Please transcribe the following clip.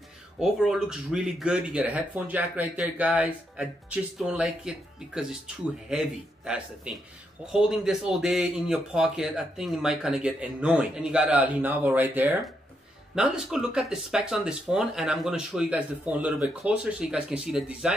Overall looks really good. You get a headphone jack right there, guys. I just don't like it because it's too heavy. That's the thing. Holding this all day in your pocket, I think it might kind of get annoying. And you got a Lenovo right there. Now let's go look at the specs on this phone, and I'm going to show you guys the phone a little bit closer so you guys can see the design.